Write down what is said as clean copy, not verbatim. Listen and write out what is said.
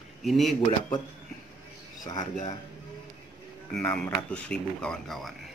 Ini gue dapet seharga 600.000 kawan-kawan.